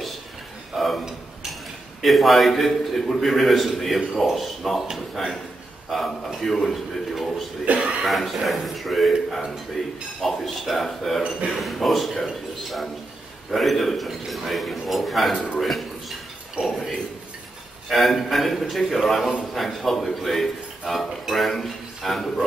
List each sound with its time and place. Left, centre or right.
0.7 s a man's voice: centre
7.6 s speech: right
8.0 s a man's voice: centre
13.5 s a man's voice: centre
15.3 s a man's voice: left
15.6 s a sound: centre
17.8 s a man's voice: centre